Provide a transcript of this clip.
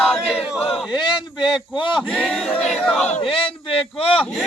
ಏನ್ ಬೇಕು? ಏನ್ ಬೇಕು?